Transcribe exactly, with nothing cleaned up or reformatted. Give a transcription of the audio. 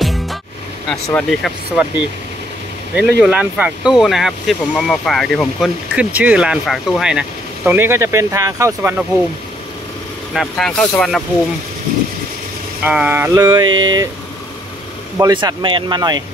อ่ะสวัสดีครับสวัสดี นี่เราอยู่ลานฝากตู้นะครับ ที่ผมเอามาฝากเดี๋ยวผมขึ้นชื่อลานฝากตู้ให้นะ ตรงนี้ก็จะเป็นทางเข้าสุวรรณภูมิ นะครับทางเข้าสุวรรณภูมิ อ่าเลย บริษัทแมนมาหน่อย